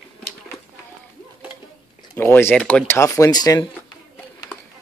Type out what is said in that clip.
Oh, is that good tough, Winston?